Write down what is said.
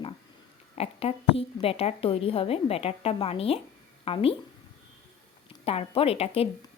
না। একটা ঠিক ব্যাটার তৈরি হবে। ব্যাটারটা বানিয়ে আমি তারপর এটাকে।